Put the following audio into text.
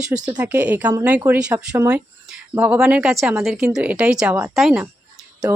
সুস্থ থাকে এই কামনাই করি সবসময়। ভগবানের কাছে আমাদের কিন্তু এটাই চাওয়া, তাই না? তো।